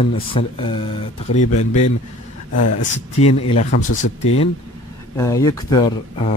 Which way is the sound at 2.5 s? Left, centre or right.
Left.